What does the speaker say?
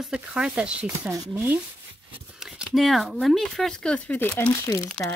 The card that she sent me. Now, let me first go through the entries that